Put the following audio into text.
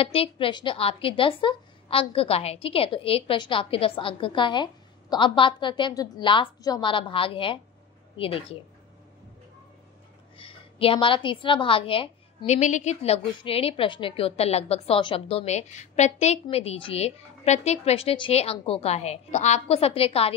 प्रत्येक प्रश्न आपके 10 अंक का है, ठीक है। तो एक प्रश्न आपके 10 अंक का है। तो अब बात करते हैं जो लास्ट जो हमारा भाग है, ये देखिए, ये हमारा तीसरा भाग है। निम्नलिखित लघु श्रेणी प्रश्न के उत्तर लगभग 100 शब्दों में प्रत्येक में दीजिए। प्रत्येक प्रश्न 6 अंकों का है। तो आपको सत्र कार्य।